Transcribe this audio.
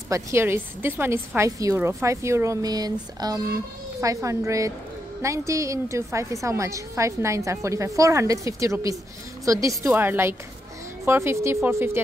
But here is, this one is €5. €5 means 590 into 5 is how much? 5 nines are 45, 450 rupees. So these two are like 450, 450.